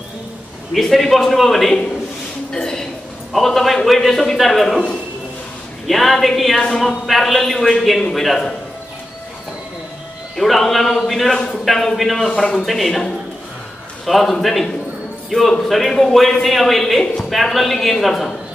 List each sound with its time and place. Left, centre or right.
0.7 s a man's voice: centre
5.9 s a man's voice: centre
10.3 s a man's voice: centre
11.3 s a man's voice: centre
14.0 s a man's voice: centre